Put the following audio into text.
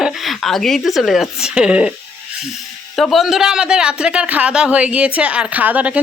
আগেই তো চলে যাচ্ছে। তো বন্ধুরা, আমাদের রাত্রেকার খাওয়া দাওয়া হয়ে গিয়েছে, আর খাওয়া দাওয়াটা কিন্তু।